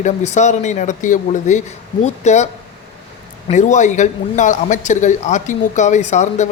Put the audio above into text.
விசாரணை நடத்திய பொழுது மூத்த நிர்வாகிகள், முன்னாள் அமைச்சர்கள், அதிமுகவை சார்ந்தவர்கள்.